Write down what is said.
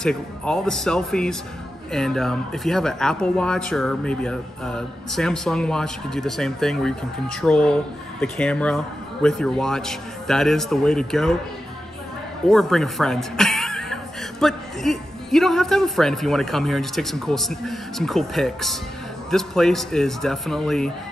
Take all the selfies, and if you have an Apple Watch or maybe a Samsung watch, you can do the same thing where you can control the camera with your watch. That is the way to go. Or bring a friend. But you don't have to have a friend if you want to come here and just take some cool pics. This place is definitely